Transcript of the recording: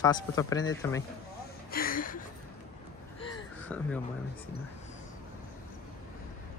Fácil pra tu aprender também. Minha mãe lá em cima.